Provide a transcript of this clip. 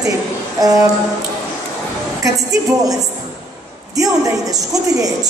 Kad si ti bolestan, gdje onda ideš? Ko te liječi?